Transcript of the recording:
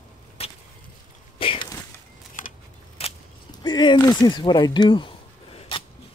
And this is what I do.